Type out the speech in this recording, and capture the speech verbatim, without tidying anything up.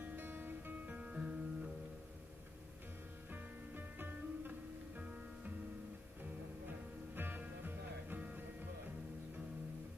(no speech)